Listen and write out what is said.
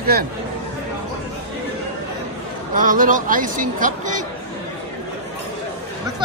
Good. A little icing cupcake. Looks